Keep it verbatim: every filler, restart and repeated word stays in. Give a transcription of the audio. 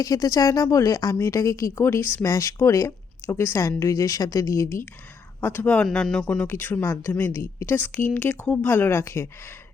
খেতে চায় না বলে আমি এটাকে কী করি, স্ম্যাশ করে ওকে স্যান্ডউইচের সাথে দিয়ে দিই অথবা অন্যান্য কোনো কিছুর মাধ্যমে দিই। এটা স্কিনকে খুব ভালো রাখে।